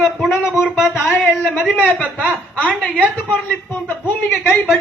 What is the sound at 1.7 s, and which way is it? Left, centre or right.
Speech, centre.